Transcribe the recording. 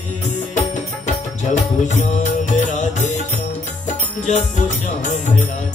जपो श्याम राधे श्याम, जपो श्याम।